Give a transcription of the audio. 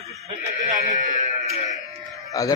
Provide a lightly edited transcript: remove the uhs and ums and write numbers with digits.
अगर।